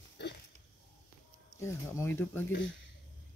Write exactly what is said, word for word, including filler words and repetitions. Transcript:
Ya, nggak mau hidup lagi dia.